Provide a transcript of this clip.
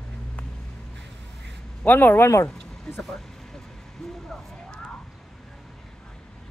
One more, one more. Isa pa.